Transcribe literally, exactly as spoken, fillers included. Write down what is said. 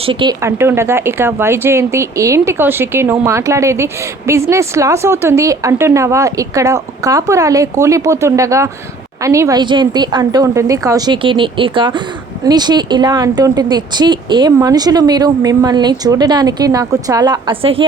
కౌశికి అంటూ ఉండగా ఇక వైజయంతి, ఏంటి కౌశికి నువ్వు మాట్లాడేది? బిజినెస్ లాస్ అవుతుంది అంటున్నావా? ఇక్కడ కాపురాలే కూలిపోతుండగా అని వైజయంతి అంటూ ఉంటుంది కౌశికిని. ఇక నిషి ఇలా అంటూ ఉంటుంది, ఛీ, ఏ మనుషులు మీరు, మిమ్మల్ని చూడడానికి నాకు చాలా అసహ్య.